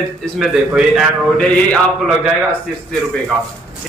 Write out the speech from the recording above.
इसमें देखो ये एंड्रॉइड है, ये आपको लग जाएगा 80-80 रुपए का।